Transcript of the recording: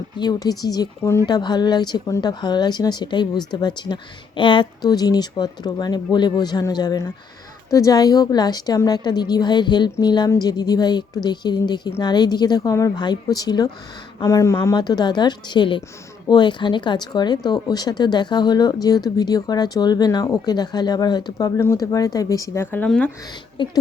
হাঁপিয়ে উঠেছি যে কোনটা ভালো লাগছে কোনটা ভালো লাগছে না সেটাই বুঝতে পারছি না। এত জিনিসপত্র মানে বলে বোঝানো যাবে না। তো যাই হোক, লাস্টে আমরা একটা দিদিভাইয়ের হেল্প নিলাম যে দিদিভাই একটু দেখিয়ে দিন দেখিয়ে দিন। আর এইদিকে দেখো আমার ভাইপো ছিল, আমার মামাতো দাদার ছেলে, ও এখানে কাজ করে। তো ওর সাথে দেখা হলো, যেহেতু ভিডিও করা চলবে না, ওকে দেখালে আবার হয়তো প্রবলেম হতে পারে, তাই বেশি দেখালাম না, একটু।